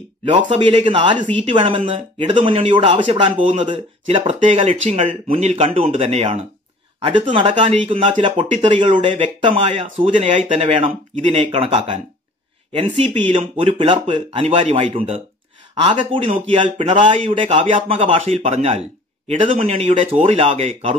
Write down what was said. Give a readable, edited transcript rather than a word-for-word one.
ലോക്സഭയിലേക്ക് 4 സീറ്റ് വേണമെന്ന് ഇടതുമുന്നണിയോട് ആവശ്യപ്പെടാൻ പോകുന്നത് ചില പ്രത്യേക ലക്ഷ്യങ്ങൾ മുന്നിൽ കണ്ടുകൊണ്ട് തന്നെയാണ്. അടുത്ത് നടക്കാനിരിക്കുന്ന ചില പൊട്ടിത്തെറികളുടെ വ്യക്തമായ സൂചനയായി തന്നെ വേണം ഇതിനെ കണക്കാക്കാൻ. NCPയിലും ഒരു പിളർപ്പ് അനിവാര്യമായിട്ടുണ്ട്. ആകെക്കൂടി നോക്കിയാൽ പിണറായിയുടെ കാവ്യാത്മക ഭാഷയിൽ പറഞ്ഞാൽ ഇടതുമുന്നണിയുടെ ചോറിലാകെ കറു.